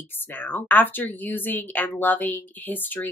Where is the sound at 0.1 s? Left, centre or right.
Left.